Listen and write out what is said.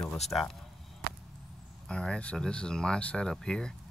To stop. Alright, so this is my setup here.